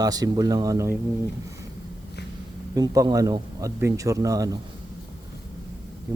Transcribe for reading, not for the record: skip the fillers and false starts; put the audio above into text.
Symbol ng ano, yung pang ano, adventure na ano. Yung